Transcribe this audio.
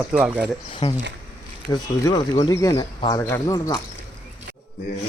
10 ആൾക്കാർ ശ്രുതി വളർത്തിക്കൊണ്ടിരിക്കുകയാണ്. പാലക്കാട് നിന്ന് കൊണ്ടുവന്നാ.